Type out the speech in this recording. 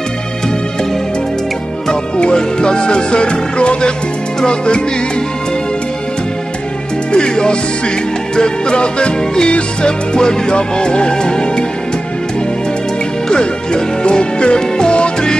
La puerta se cerró detrás de ti y así detrás de ti se fue mi amor, creyendo que podría.